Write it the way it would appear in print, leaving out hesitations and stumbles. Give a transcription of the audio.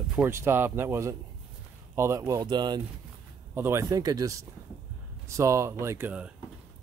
Porch top, and that wasn't all that well done. Although I think I just saw like a